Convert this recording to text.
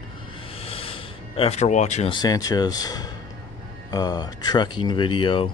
After watching a Sanchez trucking video.